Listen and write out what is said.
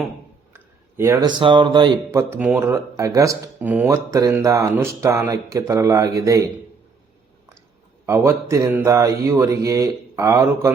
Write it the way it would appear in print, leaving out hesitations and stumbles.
2023ರ August 30ರಿಂದ ಅನುಷ್ಠಾನಕ್ಕೆ ತರಲಾಗಿದೆ. ಅವತ್ತಿನಿಂದ ಈವರೆಗೆ ಆರು.